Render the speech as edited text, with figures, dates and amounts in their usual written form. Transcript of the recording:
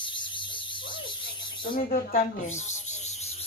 Tumidor, come here.